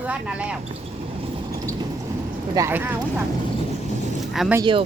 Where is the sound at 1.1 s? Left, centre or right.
Right.